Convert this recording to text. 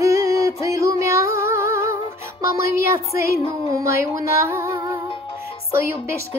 Cât-i lumea, mamă, viața-i numai una, s-o iubești.